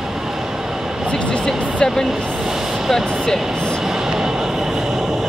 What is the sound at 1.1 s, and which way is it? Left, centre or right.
Vehicle, left.